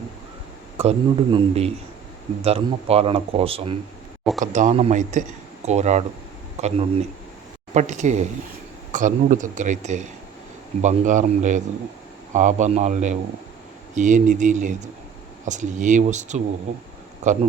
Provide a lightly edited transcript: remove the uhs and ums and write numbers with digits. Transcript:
కర్ణుడి నుండి ధర్మపాలన కోసం ఒక దానమైతే కోరాడు కర్ణుడిని. అప్పటికే కర్ణుడి దగ్గరైతే బంగారం లేదు, ఆభరణాలు లేవు, ఏ నిధి లేదు, అసలు ఏ వస్తువు కర్ణుడు.